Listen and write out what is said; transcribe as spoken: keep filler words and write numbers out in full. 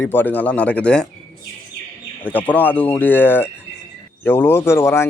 வழிபாடுங்கள்லாம் நடக்குது. அதுக்கப்புறம் அதனுடைய எவ்வளோ பேர் வராங்க.